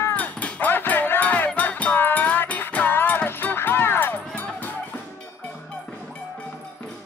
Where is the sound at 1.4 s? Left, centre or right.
Left.